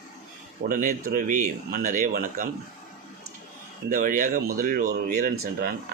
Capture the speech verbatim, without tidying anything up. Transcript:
உடனே துறவி, மன்னரே வணக்கம். இந்த வழியாக முதலில் ஒரு வீரன் சென்றான்.